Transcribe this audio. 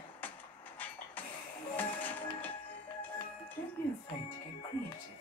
Don't be afraid to get creative.